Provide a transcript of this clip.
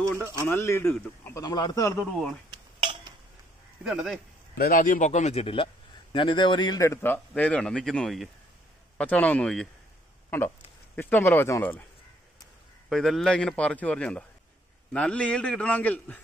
അതുകൊണ്ട് നല്ല ഈൽഡ് കിട്ടും. അപ്പോൾ നമ്മൾ അടുത്ത സ്ഥലത്തോട്ട് പോവാണ്. ഇതുണ്ടതേ, അതായത് ആദ്യം പൊക്കം വെച്ചിട്ടില്ല. ഞാൻ ഇതേ ഒരു ഈൽഡ് എടുത്താ. ഇത് കണ്ടോ നിൽക്കുന്നു നോക്കി, പച്ചമുളക് നോക്കി കണ്ടോ, ഇഷ്ടം പോലെ പച്ചമുളകല്ലേ. അപ്പോൾ ഇതെല്ലാം ഇങ്ങനെ പറിച്ച് പറിച്ച് കണ്ടോ. നല്ല ഈൽഡ് കിട്ടണമെങ്കിൽ.